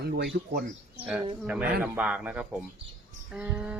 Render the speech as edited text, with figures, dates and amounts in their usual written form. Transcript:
รวยทุกคน จะไม่ลำบากนะครับผม อ่า